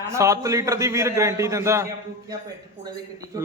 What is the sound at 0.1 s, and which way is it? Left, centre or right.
Speech, centre.